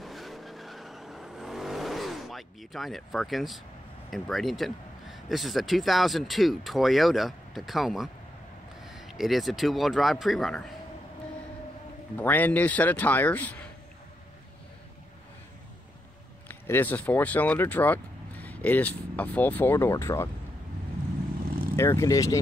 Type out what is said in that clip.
Mike Butine at Firkins in Bradenton. This is a 2002 Toyota Tacoma. It is a two-wheel drive pre-runner. Brand new set of tires. It is a four-cylinder truck. It is a full four-door truck. Air conditioning.